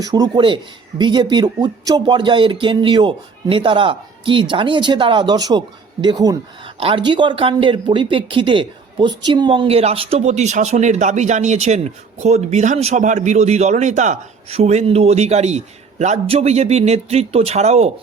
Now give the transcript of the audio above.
শুরু করে বিজেপির উচ্চ পর্যায়ের কেন্দ্রীয় নেতারা কি জানিয়েছে তারা, দর্শক দেখুন। আরজিকর কাণ্ডের পরিপ্রেক্ষিতে পশ্চিমবঙ্গে রাষ্ট্রপতি শাসনের দাবি জানিয়েছেন খোদ বিধানসভার বিরোধী দলনেতা শুভেন্দু অধিকারী। রাজ্য বিজেপির নেতৃত্ব ছাড়াও